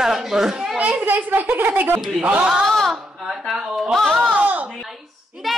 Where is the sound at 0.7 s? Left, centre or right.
Right.